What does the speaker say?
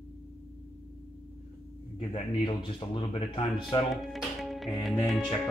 Give that needle just a little bit of time to settle, and then check